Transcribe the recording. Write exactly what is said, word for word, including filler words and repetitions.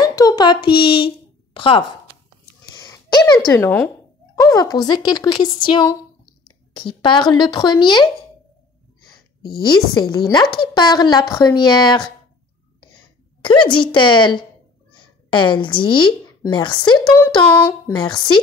Bientôt, papy. Bravo. Et maintenant, on va poser quelques questions. Qui parle le premier? Oui, c'est Lina qui parle la première. Que dit-elle? Elle dit merci tonton, merci.